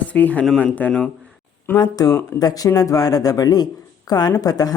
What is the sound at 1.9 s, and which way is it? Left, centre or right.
A woman's voice, left.